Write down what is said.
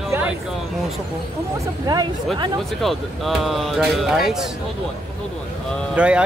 Guys, Musok oh. Umusok, guys. Ano? What's it called? Dry ice? Cold one. Cold one. Dry.